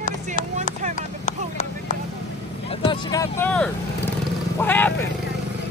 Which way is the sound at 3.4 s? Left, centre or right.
Centre.